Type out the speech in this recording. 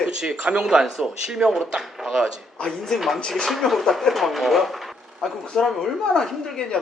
그렇지. 가명도 안 써. 실명으로 딱 박아야지. 아, 인생 망치게 실명으로 딱 때려 박는 거야? 아, 그럼 그 사람이 얼마나 힘들겠냐.